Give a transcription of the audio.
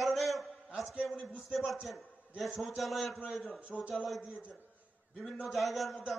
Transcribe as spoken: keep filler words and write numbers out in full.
কারণে আজকে উনি বুঝতে পারছেন যে শৌচালয়ের প্রয়োজন, শৌচালয় দিয়েছেন বিভিন্ন জায়গার মধ্যে।